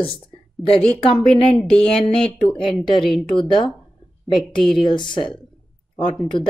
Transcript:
The recombinant DNA to enter into the bacterial cell or into the